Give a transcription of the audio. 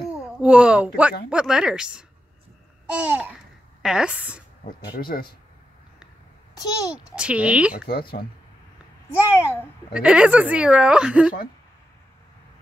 Whoa, what letters? A. S. What letter is this? T. T. Okay, what's this one? 0. It is a 0. And this one?